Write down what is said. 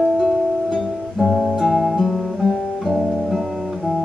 (no speech)